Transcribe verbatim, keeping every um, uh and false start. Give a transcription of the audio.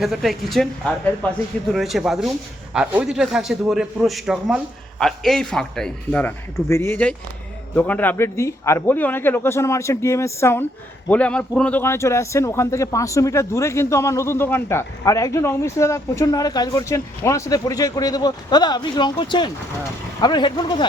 ভেতরটায় kitchen, আর এর পাশেই কিন্তু রয়েছে বাথরুম, আর ওই দিকটায় থাকছে দুয়ারে পুরো স্টক মাল। আর এই ফাঁকটাই দাঁড়ান একটু বেরিয়ে যাই, দোকানটার আপডেট দিই। আর বলি, অনেকে লোকেশন মারছেন টিএমএস সাউন্ড বলে আমার পুরনো দোকানে চলে আসছেন, ওখান থেকে পাঁচশো মিটার দূরে কিন্তু আমার নতুন দোকানটা। আর একজন রং মিস্ত্রি দাদা প্রচণ্ড হারে কাজ করছেন, ওনার সাথে পরিচয় করিয়ে দেবো। দাদা, আপনি কি রং করছেন? হ্যাঁ। আপনার হেডফোন কোথায়?